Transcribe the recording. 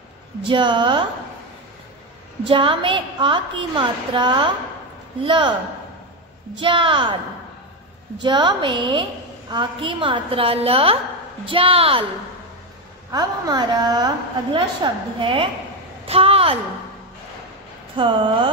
ज, जा में आ की मात्रा ल, जाल। ज में आ की मात्रा ल, जाल। अब हमारा अगला शब्द है थाल। थ।